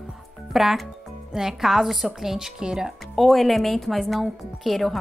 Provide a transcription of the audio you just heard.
Para, né, caso o seu cliente queira o elemento, mas não queira o